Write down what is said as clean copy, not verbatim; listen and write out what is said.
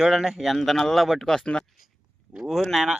చూడండి ఎంత నల్ల పట్టుకొస్తుందో. ఊరు నాయన.